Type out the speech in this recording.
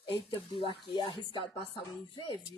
Eita, Biu, aqui é arriscado passar um viver, viu?